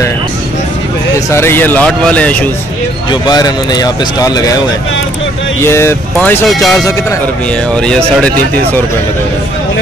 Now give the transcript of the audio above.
ये सारे ये लाट वाले हैं शूज़ जो बाहर इन्होंने यहाँ पे स्टॉल लगाए हुए हैं। ये 500 400 कितना पर भी हैं और ये 350-300 रुपये में दे रहे हैं।